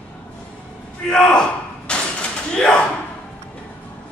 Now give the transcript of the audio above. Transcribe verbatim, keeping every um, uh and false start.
Ja! Ja!